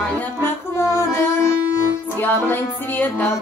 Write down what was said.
Прохлада, с яблонь цвета.